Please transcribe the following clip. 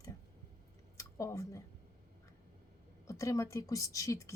Овни. Отримати якусь чіткість.